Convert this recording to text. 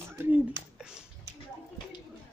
Ridi.